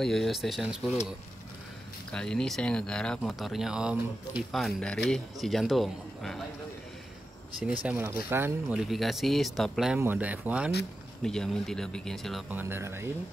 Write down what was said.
Yoyo Station 10. Kali ini saya ngegarap motornya Om Ivan dari Cijantung. Nah, di sini saya melakukan modifikasi stop lamp mode F1, dijamin tidak bikin silau pengendara lain.